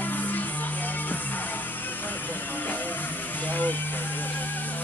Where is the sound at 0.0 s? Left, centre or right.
Left.